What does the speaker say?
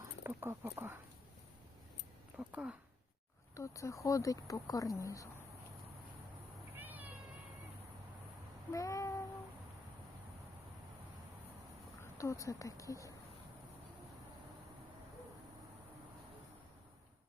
Пока-пока. Пока. Хто це ходить по карнізу? Мяу. Хто це такий?